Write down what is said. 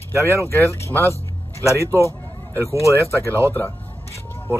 Ya vieron que es más clarito el jugo de esta que la otra.